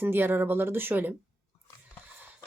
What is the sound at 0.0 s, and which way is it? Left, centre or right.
Speech, right.